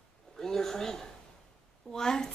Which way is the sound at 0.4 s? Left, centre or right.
Centre.